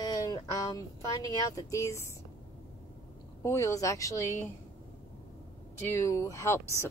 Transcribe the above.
And finding out that these oils actually do help.